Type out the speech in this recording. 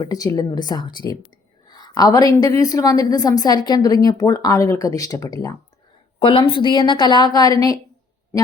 ചെല്ലുന്നൊരു സാഹചര്യം. അവർ ഇന്റർവ്യൂസിൽ വന്നിരുന്ന് സംസാരിക്കാൻ തുടങ്ങിയപ്പോൾ ആളുകൾക്കത് ഇഷ്ടപ്പെട്ടില്ല. കൊല്ലം സുധി എന്ന കലാകാരനെ.